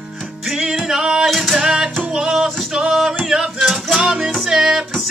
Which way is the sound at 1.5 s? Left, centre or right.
Centre.